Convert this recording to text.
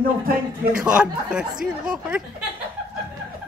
No, thank you. God bless you, Lord.